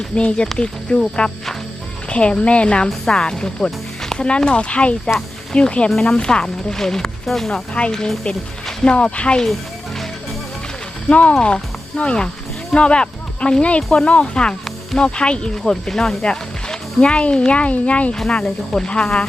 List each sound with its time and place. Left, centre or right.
0.1 s speech: left; by 7.5 s centre
7.5 s speech: left
11.1 s speech: left
18.4 s speech: centre